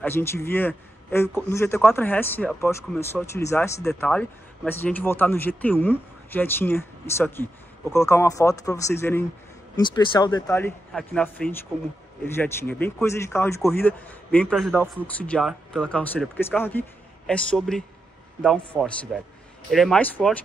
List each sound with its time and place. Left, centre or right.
0.0 s a man's voice: centre